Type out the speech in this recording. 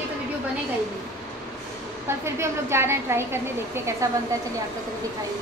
तो वीडियो बनेगा ही नहीं, पर फिर भी हम लोग जा रहे हैं ट्राई करने, देखते हैं कैसा बनता है। चलिए आप लोग को भी दिखाइए।